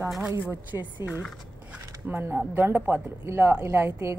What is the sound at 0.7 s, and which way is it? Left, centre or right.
Speech, right.